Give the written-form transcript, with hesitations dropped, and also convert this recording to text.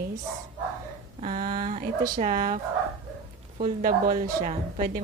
Ito siya, foldable siya. Pwede.